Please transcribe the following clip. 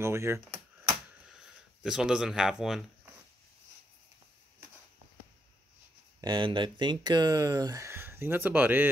Over here. This one doesn't have one. And I think that's about it.